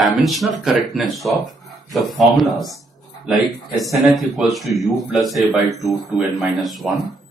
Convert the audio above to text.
Dimensional correctness of the formulas like Snth equals to U plus A by 2, 2n minus 1.